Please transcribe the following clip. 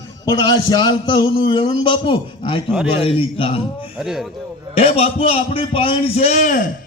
પણ આ શાલ તહુનું વેળું ને બાપુ, આંખ્યું વાળેલી કાન. એ બાપુ આપણી પાયણ છે.